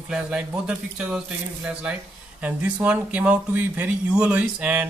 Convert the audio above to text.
Flashlight. Both the pictures was taken in flashlight, and this one came out to be very yellowish and